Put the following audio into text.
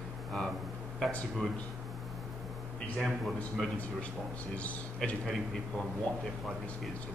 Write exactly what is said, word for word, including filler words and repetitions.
Um, that's a good example of this emergency response, is educating people on what their flood risk is so.